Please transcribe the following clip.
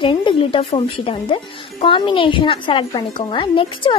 ரெண்டு glitter foam ஷீட்டை வந்து காம்பினேஷனாக செலக்ட் பண்ணிக்கோங்க. நெக்ஸ்ட்.